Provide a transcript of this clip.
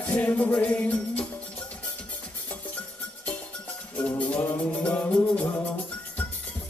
Tambourine. Oh, oh, oh, oh.